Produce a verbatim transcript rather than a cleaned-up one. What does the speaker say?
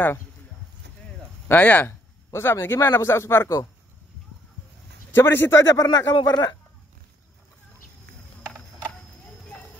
Nah ya, push up-nya gimana push up Sparko? Coba di situ aja pernah kamu pernah.